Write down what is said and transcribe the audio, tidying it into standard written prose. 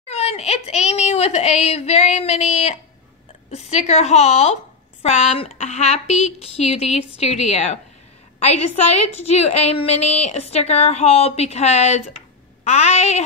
Everyone, it's Amy with a very mini sticker haul from HappyCutie Studio. I decided to do a mini sticker haul because I